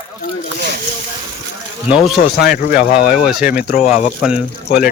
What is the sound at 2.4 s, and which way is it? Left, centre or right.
Speech, left.